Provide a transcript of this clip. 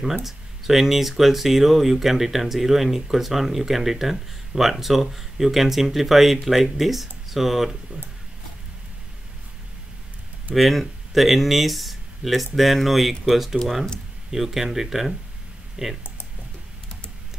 So n equals 0, you can return 0, n equals 1, you can return 1. So you can simplify it like this. So when the n is less than or equals to 1, you can return n.